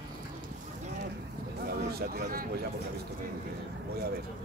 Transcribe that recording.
Se ha tirado después ya porque ha visto que voy a ver.